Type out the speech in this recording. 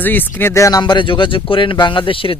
স্ক্রিনে দেওয়া নাম্বারে যোগাযোগ করেন। বাংলাদেশের।